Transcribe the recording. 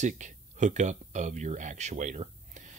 Hookup of your actuator.